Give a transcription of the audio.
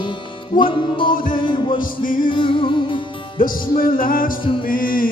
One more day was new. That's my life to me.